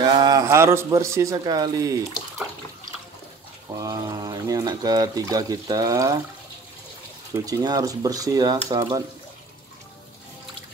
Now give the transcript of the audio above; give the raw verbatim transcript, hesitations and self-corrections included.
Ya, harus bersih sekali. Wah, ini anak ketiga kita. Cucinya harus bersih ya, sahabat.